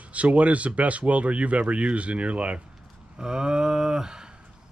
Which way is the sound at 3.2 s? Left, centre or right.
Centre.